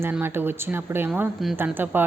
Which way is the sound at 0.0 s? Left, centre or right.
Right.